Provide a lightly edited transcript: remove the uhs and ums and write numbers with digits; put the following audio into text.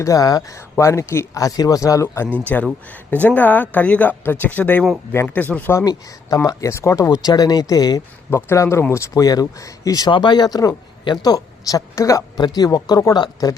వారికి ఆశీర్వచనాలు అందించారు. నిజంగా కలియుగ ప్రత్యక్ష దైవం వెంకటేశ్వర స్వామి తమ ఎస్కోట వచ్చాడని అయితే భక్తులందరూ మురిసిపోయారు. ఈ శోభాయాత్రను ఎంతో చక్కగా ప్రతి ఒక్కరు కూడా.